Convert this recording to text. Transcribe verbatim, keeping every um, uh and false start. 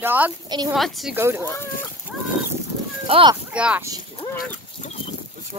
Dog, and he wants to go to it. Oh, gosh.